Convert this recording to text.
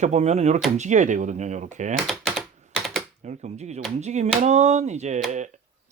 보면은 이렇게 움직여야 되거든요. 이렇게 움직이죠. 움직이면은 이제.